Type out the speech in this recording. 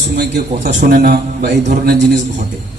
সময় কেউ কথা শোনে না বা এই ধরনের জিনিস ঘটে।